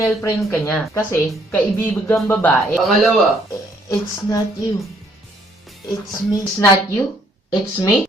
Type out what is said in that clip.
Girlfriend ka niya. Kasi kaibigan babae. Pangalawa, It's not you. It's me. It's not you. It's me.